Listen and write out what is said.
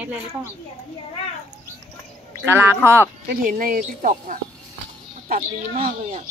เลยหรือเปล่า กะลาครอบ เป็นเห็นใน TikTok อ่ะ ตัดดีมากเลยอ่ะ